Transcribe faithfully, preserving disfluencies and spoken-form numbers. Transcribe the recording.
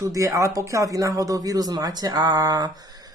Štúdie, ale pokiaľ vy náhodou vírus máte a